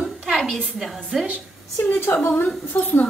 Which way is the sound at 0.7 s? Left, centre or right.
Centre.